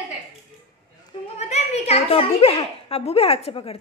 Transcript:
तुमको पता है मैं क्या तो अब्बू भी हाथ से पकड़ते।